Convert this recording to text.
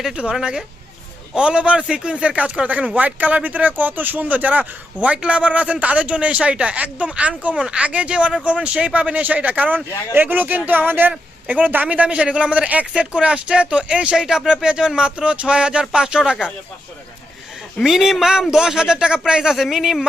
এটা একটু ধরেন আগে। অল ওভার সিকোয়েন্সের কাজ করা। দেখেন হোয়াইট কালার ভিতরে কত সুন্দর। যারা হোয়াইট লাভার আছেন তাদের জন্য এই শাড়িটা একদম আনকমন। আগে যে অর্ডার করবেন সেই পাবেন এই শাড়িটা, কারণ এগুলো কিন্তু আমাদের, এগুলো দামি দামি শাড়ি, এগুলো আমাদের এক সেট করে আসছে। তো এই শাড়িটা আপনারা পেয়ে যাবেন মাত্র 6500 টাকা। মিনিমাম 10,000 টাকা প্রাইস আছে মিনিমাম।